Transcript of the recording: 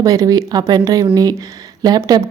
భైరవి ఆ pen డ్రైవ్ని laptop.